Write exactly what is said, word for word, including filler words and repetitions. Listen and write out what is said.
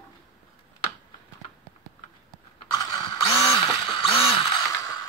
(no speech)